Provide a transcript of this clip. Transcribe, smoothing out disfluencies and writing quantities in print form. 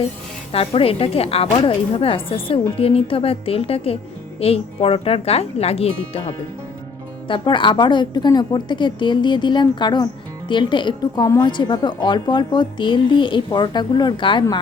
তারপরে এটাকে আবারও এইভাবে আস্তে আস্তে উল্টিয়ে নিতে হবে আর তেলটাকে এই পরোটার গায়ে লাগিয়ে দিতে হবে। তারপর আবারও একটুখানি ওপর থেকে তেল দিয়ে দিলাম, কারণ তেলটা একটু কম হয়েছে। এভাবে অল্প অল্প তেল দিয়ে এই পরোটাগুলোর গায়ে।